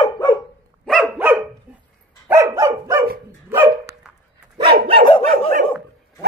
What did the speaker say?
(no speech)